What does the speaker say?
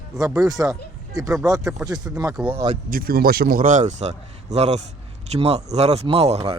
Забився і прибрати, почистити нема кого. А діти, ми бачимо, граються. Зараз мало грають.